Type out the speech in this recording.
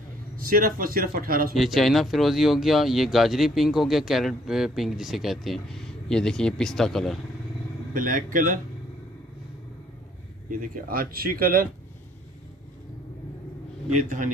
सिर्फ और सिर्फ 1800। ये चाइना फिरोजी हो गया, ये गाजरी पिंक हो गया, कैरेट पिंक जिसे कहते हैं। ये देखिए, ये पिस्ता colour, black colour, ये देखिए आची कलर, ये धानी।